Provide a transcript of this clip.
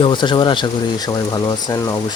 অবস্থা সবার? আশা করি সবাই ভালো আছেন। অবশ্যই।